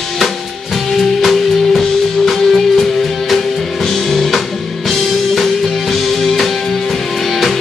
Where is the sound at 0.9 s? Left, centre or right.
Centre.